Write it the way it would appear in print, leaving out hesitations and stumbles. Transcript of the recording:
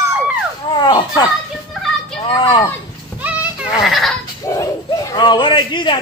Oh. Give him a hug, give him a hug. Oh, why'd I do that?